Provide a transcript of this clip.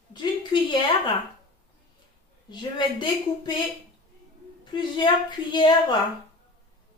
D'une cuillère, je vais découper plusieurs cuillères.